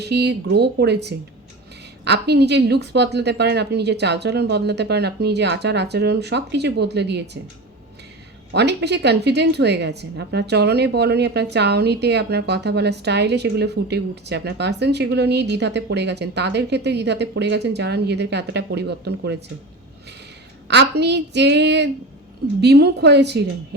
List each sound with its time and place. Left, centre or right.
0.0 s a woman's voice: right
2.0 s a woman's voice: right
8.5 s a woman's voice: right
20.7 s a woman's voice: right